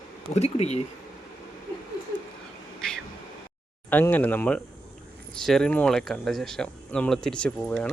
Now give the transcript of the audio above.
ഊതിക്കുടിക്കേ. അങ്ങനെ നമ്മൾ ഷെറിമോളെ കണ്ട ശേഷം നമ്മൾ തിരിച്ചു പോവുകയാണ്.